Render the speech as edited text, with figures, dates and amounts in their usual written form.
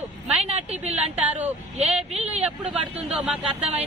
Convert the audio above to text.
Minority bill అంటారు. ఏ bill ఎప్పుడు పడుతుందో మాకు అర్థమైన.